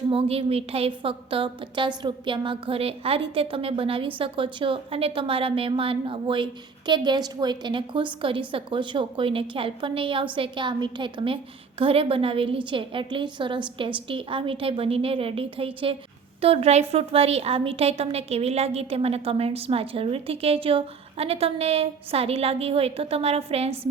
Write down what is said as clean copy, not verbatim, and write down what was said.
મોંઘી મીઠાઈ ફક્ત 50 રૂપિયામાં ઘરે આ રીતે તમે બનાવી શકો છો અને તમારા મહેમાન હોય કે ગેસ્ટ હોય તેને ખુશ કરી શકો છો. કોઈને ખ્યાલ પણ નહીં આવશે કે આ મીઠાઈ તમે ઘરે બનાવેલી છે. એટલી સરસ ટેસ્ટી આ મીઠાઈ બનીને રેડી થઈ છે. તો ડ્રાયફ્રૂટવાળી આ મીઠાઈ તમને કેવી લાગી તે મને કમેન્ટ્સમાં જરૂરથી કહેજો અને તમને સારી લાગી હોય તો તમારા ફ્રેન્ડ્સ.